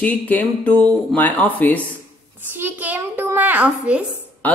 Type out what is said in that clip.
She came to my office. She came to my office.